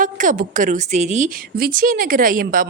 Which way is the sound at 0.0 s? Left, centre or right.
Right.